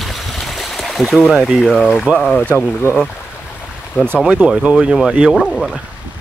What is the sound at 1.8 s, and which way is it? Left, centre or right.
Speech, centre.